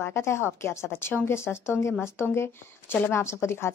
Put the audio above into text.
स्वागत है। होप कि आप सब अच्छे होंगे, स्वस्थ होंगे, मस्त होंगे। चलो मैं आप सबको दिखाती।